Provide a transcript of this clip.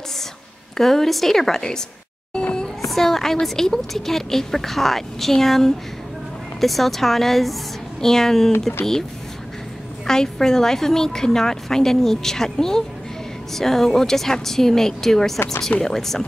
Let's go to Stater Brothers. So I was able to get apricot jam, the sultanas, and the beef. I, for the life of me, could not find any chutney, so we'll just have to make do or substitute it with something.